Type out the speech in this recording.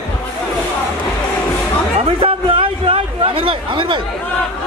Aamir साहब, right right. Aamir भाई, आमिर भाई।